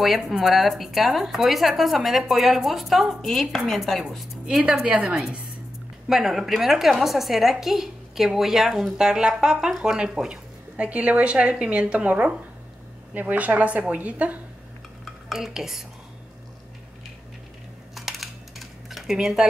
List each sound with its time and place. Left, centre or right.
0.0 s a woman's voice: centre
15.2 s speech: centre
17.9 s dishes: centre